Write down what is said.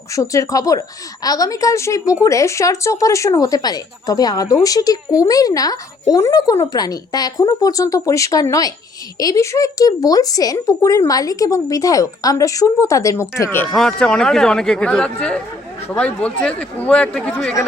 সূত্রের খবর, আগামীকাল সেই পুকুরে সার্চ অপারেশন হতে পারে। তবে আদৌ সেটি কুমির না অন্য কোনো প্রাণী, তা এখনো পর্যন্ত পরিষ্কার নয়। এ বিষয়ে কি বলছেন পুকুরের মালিক এবং বিধায়ক, আমরা শুনবো তাদের মুখ থেকে। শোনা যাচ্ছে অনেক কিছু, অনেকে কিছু যাচ্ছে। সবাই বলছে যে কোনো একটা কিছু এখানে।